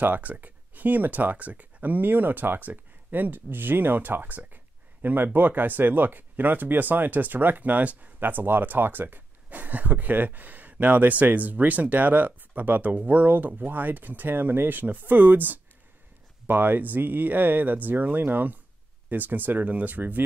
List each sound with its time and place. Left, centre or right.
0.0 s speech: right